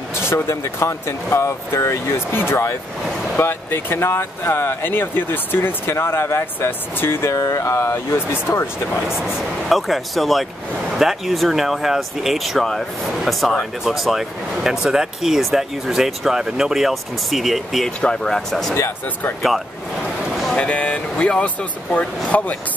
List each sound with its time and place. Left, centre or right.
0.1 s speech: left
9.1 s speech: centre
17.8 s speech: centre
20.5 s speech: left